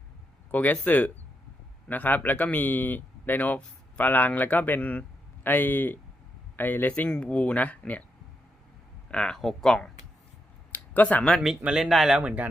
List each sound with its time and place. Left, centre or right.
0.5 s speech: left
9.0 s speech: centre
10.7 s a sound: left
11.6 s speech: centre
12.2 s speech: centre